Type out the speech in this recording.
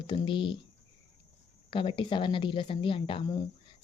అవుతుంది. కాబట్టి సవర్ణ దీర్ఘ సంధి అంటాము.